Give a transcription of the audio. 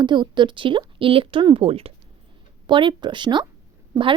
মধ্যে উত্তর ছিল ইলেকট্রন ভোল্ট। পরের প্রশ্ন, ভারত।